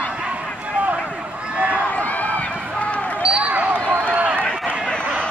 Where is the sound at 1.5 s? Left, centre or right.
Right.